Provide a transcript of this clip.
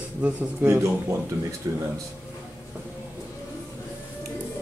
This is good. They don't want to mix two events.